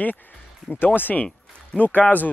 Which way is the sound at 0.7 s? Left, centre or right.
Centre.